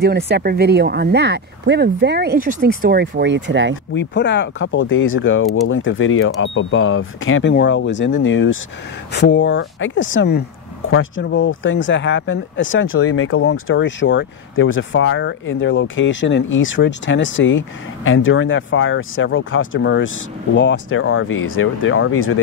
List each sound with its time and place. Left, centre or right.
0.0 s speech: right
3.9 s speech: left